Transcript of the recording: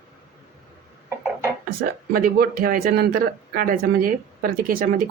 असं मध्ये बोट ठेवायचं, नंतर काढायचं, म्हणजे प्रत्येक ह्याच्यामध्ये.